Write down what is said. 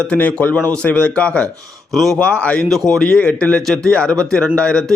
கொள்வனவு செய்வதற்காக ரூபா 5,08,62,000.